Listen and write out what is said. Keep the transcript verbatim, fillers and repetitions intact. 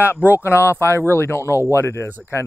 Got broken off. I really don't know what it is. It kind